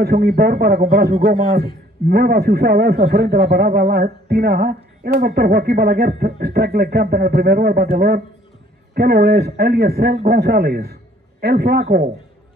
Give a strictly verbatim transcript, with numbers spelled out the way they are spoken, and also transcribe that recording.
Nelson Import para comprar sus gomas nuevas y usadas a frente de la parada La Tinaja. Y el doctor Joaquín Balaguer, strike le cantan el primero al bateador, que lo es Eliezer González, el flaco.